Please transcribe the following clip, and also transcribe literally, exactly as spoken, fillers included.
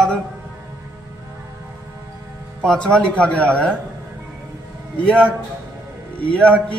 पांचवा लिखा गया है, यह यह कि।